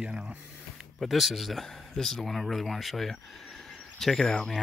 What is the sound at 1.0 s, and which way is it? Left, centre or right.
Speech, centre.